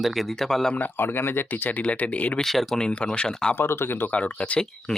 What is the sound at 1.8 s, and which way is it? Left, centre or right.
Speech, left.